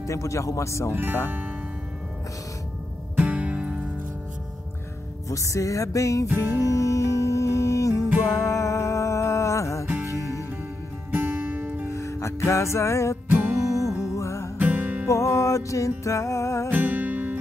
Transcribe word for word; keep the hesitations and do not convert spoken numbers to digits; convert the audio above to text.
Tempo de arrumação, tá? Você é bem-vindo aqui. A casa é tua, pode entrar.